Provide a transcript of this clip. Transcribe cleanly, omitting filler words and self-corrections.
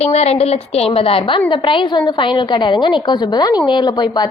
2,50,000 ரூபாய். இந்த ப்ரைஸ் வந்து ஃபைனல் கிடையாதுங்க, நெகோசியபிள் தான். நீங்கள் நேரில் போய் பார்த்து.